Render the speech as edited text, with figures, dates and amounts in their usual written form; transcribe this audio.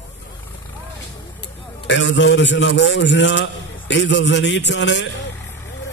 Evo završena vožnja i za Zeničane.